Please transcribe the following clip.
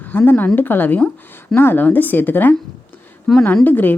அந்த நண்டு கலவையும் நான் அதில் வந்து சேர்த்துக்கிறேன். நம்ம நண்டு கிரேவி.